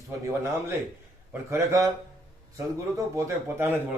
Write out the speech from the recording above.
ઈશ્વરની એવા નામ લે, પણ ખરેખર સદગુરુ તો પોતે પોતાને જ.